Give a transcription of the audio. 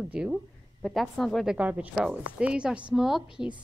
Do, but that's not where the garbage goes. These are small pieces.